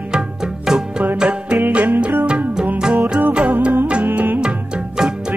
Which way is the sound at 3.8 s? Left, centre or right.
Right.